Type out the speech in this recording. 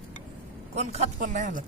कोण खात पण नाही ह्याला.